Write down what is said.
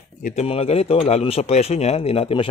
Itong mga ganito, lalo na sa presyo niya, hindi natin masyado.